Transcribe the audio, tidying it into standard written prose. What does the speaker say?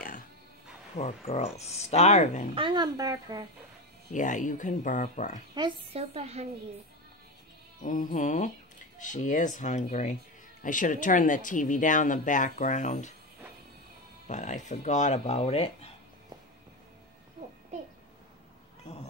Yeah. Poor girl's starving. I'm gonna burp her. Yeah, you can burp her. I'm super hungry. Mm-hmm. She is hungry. I should have turned the TV down the background, but I forgot about it. Oh.